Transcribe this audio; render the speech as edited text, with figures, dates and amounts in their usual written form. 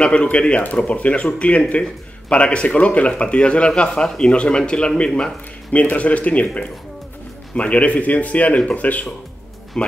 Una peluquería proporciona a sus clientes para que se coloquen las patillas de las gafas y no se manchen las mismas mientras se les tiñe el pelo. Mayor eficiencia en el proceso.